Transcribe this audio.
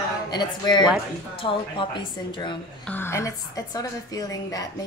And it's where What? Tall poppy syndrome. And it's sort of a feeling that maybe.